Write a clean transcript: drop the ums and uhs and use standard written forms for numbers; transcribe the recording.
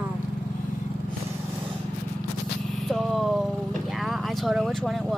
So yeah, I told her which one it was.